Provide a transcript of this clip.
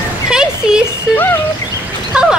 Hey, sis. How